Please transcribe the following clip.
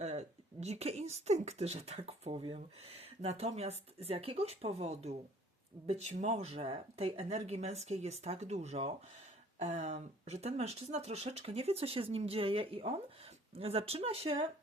dzikie instynkty, że tak powiem. Natomiast z jakiegoś powodu być może tej energii męskiej jest tak dużo, że ten mężczyzna troszeczkę nie wie, co się z nim dzieje i on zaczyna się